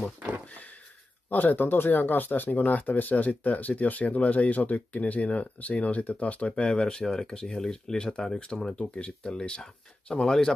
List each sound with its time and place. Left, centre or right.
1.3 s speech: left
6.5 s speech: left
10.2 s speech: centre